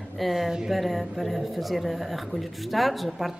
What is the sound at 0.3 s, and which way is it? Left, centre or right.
Speech, centre.